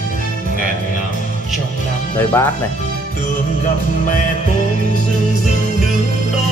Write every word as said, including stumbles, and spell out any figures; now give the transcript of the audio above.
Nghẹn ngào trong nắng. Đây bát này. Tưởng gặp mẹ tôi rưng rưng đứng.